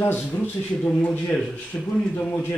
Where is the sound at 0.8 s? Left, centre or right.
Left.